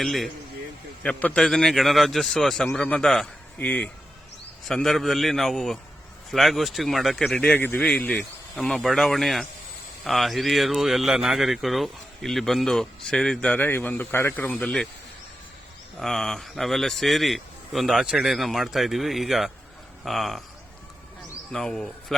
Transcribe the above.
ಇಲ್ಲಿ 75ನೇ ಗಣರಾಜ್ಯೋತ್ಸವ ಸಂಭ್ರಮದ ಈ ಸಂದರ್ಭದಲ್ಲಿ ನಾವು ಫ್ಲಾಗ್ ಹೋಸ್ಟಿಂಗ್ ಮಾಡೋಕ್ಕೆ ರೆಡಿಯಾಗಿದ್ದೀವಿ. ಇಲ್ಲಿ ನಮ್ಮ ಬಡಾವಣೆಯ ಹಿರಿಯರು, ಎಲ್ಲ ನಾಗರಿಕರು ಇಲ್ಲಿ ಬಂದು ಸೇರಿದ್ದಾರೆ. ಈ ಒಂದು ಕಾರ್ಯಕ್ರಮದಲ್ಲಿ ನಾವೆಲ್ಲ ಸೇರಿ ಈ ಒಂದು ಆಚರಣೆಯನ್ನು ಮಾಡ್ತಾ ಇದ್ದೀವಿ. ಈಗ ನಾವು ಫ್ಲಾಗ್.